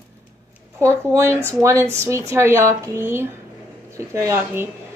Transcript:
Pork loins, one in sweet teriyaki. Sweet teriyaki.